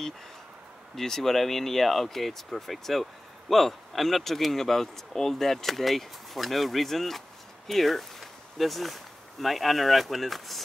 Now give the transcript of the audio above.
Do you see what I mean? Yeah, okay, it's perfect. So, well, I'm not talking about all that today for no reason. Here, this is my anorak when it's